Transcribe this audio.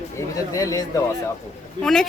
এর ভিতর দিয়ে লেস দেওয়া আছে আপু। অনেক।